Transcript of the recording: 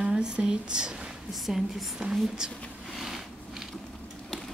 Sage, sandy side.